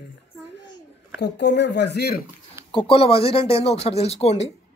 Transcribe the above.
ఖోఖో మే వజీర్, ఖోఖోలో వజీర్ అంటే ఏందో ఒకసారి తెలుసుకోండి.